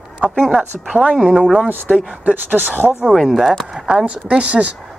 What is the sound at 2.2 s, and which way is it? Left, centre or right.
Speech, right.